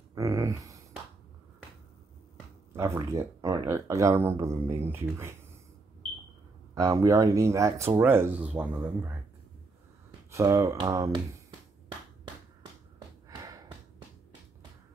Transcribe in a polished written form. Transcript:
I forget. All right, I gotta remember the name too. We already named Axel Rez as one of them, right? So,